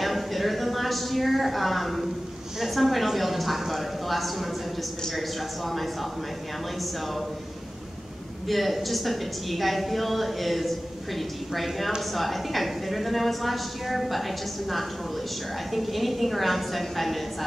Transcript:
Am fitter than last year, and at some point I'll be able to talk about it, but the last 2 months have just been very stressful on myself and my family, so just the fatigue I feel is pretty deep right now. So I think I'm fitter than I was last year, but I just am not totally sure. I think anything around 75 minutes.